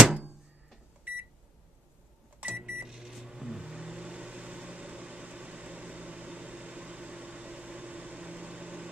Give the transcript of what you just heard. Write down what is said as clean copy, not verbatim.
(no speech)